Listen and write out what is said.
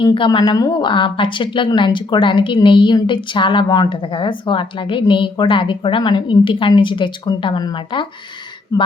ఇంకా మనము పచ్చట్లోకి నంచుకోవడానికి నెయ్యి ఉంటే చాలా బాగుంటుంది కదా. సో అట్లాగే నెయ్యి కూడా అది కూడా మనం ఇంటికాడ నుంచి తెచ్చుకుంటాం అనమాట.